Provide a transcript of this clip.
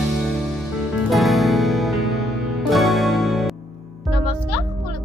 নমস্কাৰ সকলো।